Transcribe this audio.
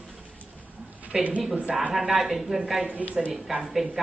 เป็นที่ปรึกษาท่านได้เป็นเพื่อนใกล้ชิดสนิทกันเป็น